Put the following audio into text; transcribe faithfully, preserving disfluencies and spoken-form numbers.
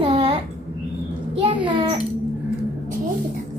Nak. Ya, nak. Oke, kita.